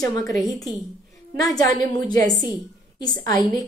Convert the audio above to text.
चमक रही थी। ना जाने मुझ जैसी इस आईने।